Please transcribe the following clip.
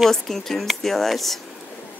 Плоскеньким сделать.